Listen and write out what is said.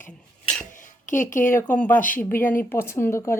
কে কে এরকম বাসি বিরিয়ানি পছন্দ করে?